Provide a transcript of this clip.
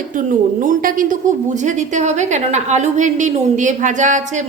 একটু নুন। নুনটা কিন্তু খুব বুঝে দিতে হবে, কেননা আলু ভেন্ডি নুন দিয়ে ভাজা আছে,